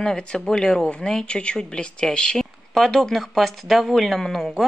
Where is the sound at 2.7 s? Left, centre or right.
Centre.